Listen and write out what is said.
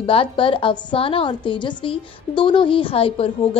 बात पर अफसाना और तेजस्वी दोनों ही हाइपर हो गए।